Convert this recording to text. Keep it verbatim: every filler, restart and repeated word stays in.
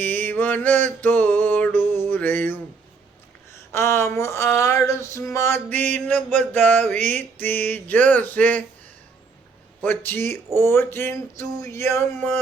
જીવન થોડું રહ્યું. આમ આળસમાં દિન બધા વીતી જશે, પછી ઓચિંતું યમ.